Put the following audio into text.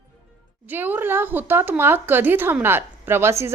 जेऊरला हुतात्मा कधी थांबणार? प्रवासी.